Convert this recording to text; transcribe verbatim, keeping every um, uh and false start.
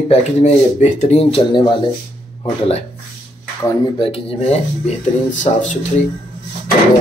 Package में ये बेहतरीन चलने वाले होटल है। इकॉनमी पैकेज में बेहतरीन साफ़ सुथरी चलने।